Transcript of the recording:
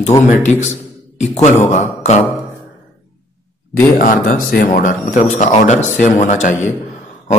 दो matrix equal होगा कब? They are the same order, मतलब उसका ऑर्डर सेम होना चाहिए। और।